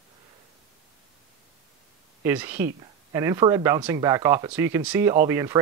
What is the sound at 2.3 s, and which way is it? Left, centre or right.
Speech, centre.